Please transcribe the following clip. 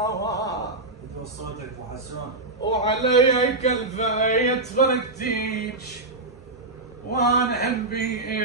صوتك أبو حسون. وعلي كلفة فرقتيك وأنا هم بي.